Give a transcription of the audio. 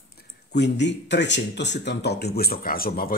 Quindi 378 in questo caso, ma voi